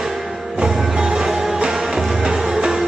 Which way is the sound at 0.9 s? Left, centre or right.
Centre.